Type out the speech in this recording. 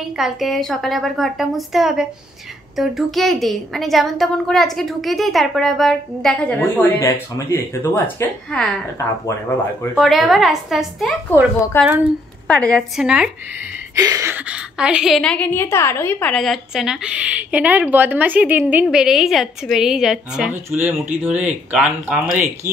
কালকে সকালে আবার ঘরটা মুছতে হবে, তো ঢুকিয়েই দিই, মানে যেমন তেমন করে আজকে ঢুকিয়ে দিই, তারপরে আবার দেখা যাবে পরে। ব্যাগ সমেতই রেখে দেবো আজকে। হ্যাঁ, তারপরে আবার বার করে পরে আবার আস্তে আস্তে করব, কারণ পারা যাচ্ছে না আর। আর হেনাকে নিয়ে তো আরোই পারা যাচ্ছে না, হেনার বদমাশি দিন দিন বেড়েই যাচ্ছে, বেড়েই যাচ্ছে। আমাকে চুলের মুঠি ধরে কান কামড়ে কি।